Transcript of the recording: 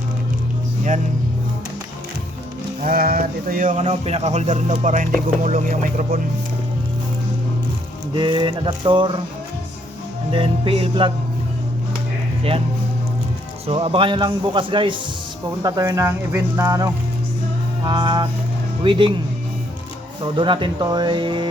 Yan. At ito yung ano, pinaka-holder daw para hindi gumulong yung microphone. And then adapter. And then PL plug. Yan. So abangan nyo lang bukas, guys. Pupunta tayo ng event na ano, wedding. So doon natin to.